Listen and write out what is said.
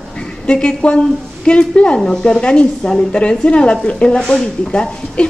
De que el plano que organiza la intervención en la política es